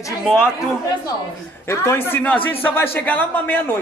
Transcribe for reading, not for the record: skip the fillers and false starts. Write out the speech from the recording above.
De moto. Eu tô ensinando, a gente só vai chegar lá uma meia-noite.